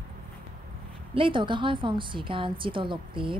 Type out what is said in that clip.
呢度嘅開放時間至到6點。